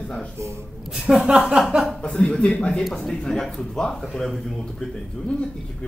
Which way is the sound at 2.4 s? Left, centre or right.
Left.